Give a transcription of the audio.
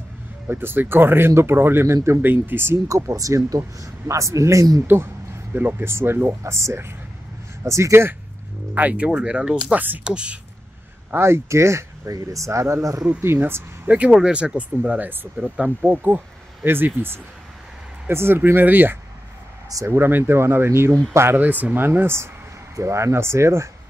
Hoy te estoy corriendo probablemente un 25% más lento de lo que suelo hacer. Así que hay que volver a los básicos, hay que regresar a las rutinas y hay que volverse a acostumbrar a esto, pero tampoco es difícil. Este es el primer día. Seguramente van a venir un par de semanas que van a ser